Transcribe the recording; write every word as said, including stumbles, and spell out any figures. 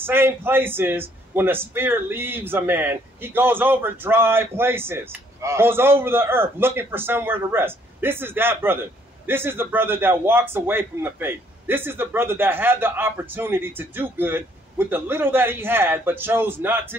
Same places when the spirit leaves a man, he goes over dry places, goes over the earth looking for somewhere to rest. This is that brother. This is the brother that walks away from the faith. This is the brother that had the opportunity to do good with the little that he had, but chose not to.